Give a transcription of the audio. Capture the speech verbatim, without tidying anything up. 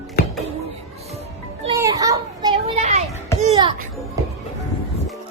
เลยครับเตะไม่ได้ เอื้อ